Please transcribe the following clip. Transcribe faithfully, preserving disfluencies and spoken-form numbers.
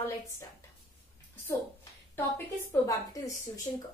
Let's start. So topic is probability distribution curve.